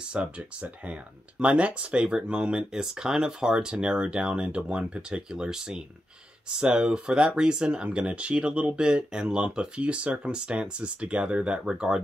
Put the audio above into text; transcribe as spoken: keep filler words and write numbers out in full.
Subjects at hand. My next favorite moment is kind of hard to narrow down into one particular scene. So for that reason, I'm gonna cheat a little bit and lump a few circumstances together that regard